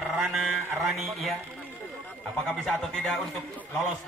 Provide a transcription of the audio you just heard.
Rani ya. Apakah bisa atau tidak untuk lolos?